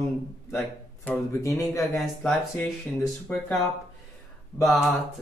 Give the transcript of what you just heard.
From the beginning against Leipzig in the Supercup, but